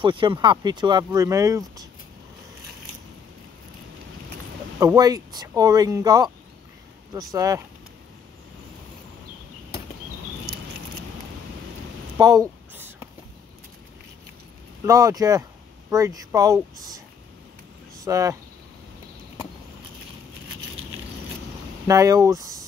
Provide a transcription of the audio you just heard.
Which I'm happy to have removed. A weight or ingot, just there. Bolts, larger bridge bolts, just there. Nails.